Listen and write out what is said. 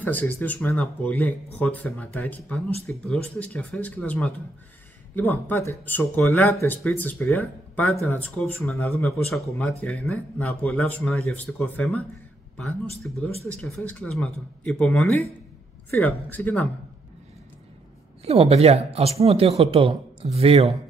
Θα συζητήσουμε ένα πολύ hot θεματάκι πάνω στην πρόσθεση και αφαίρεση κλασμάτων. Λοιπόν, πάτε σοκολάτες, πίτσες, παιδιά, πάτε να τις κόψουμε να δούμε πόσα κομμάτια είναι, να απολαύσουμε ένα γευστικό θέμα πάνω στην πρόσθεση και αφαίρεση κλασμάτων. Υπομονή, φύγαμε, ξεκινάμε. Λοιπόν, παιδιά, ας πούμε ότι έχω το 2.